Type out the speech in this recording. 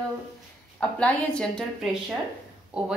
Apply a gentle pressure over.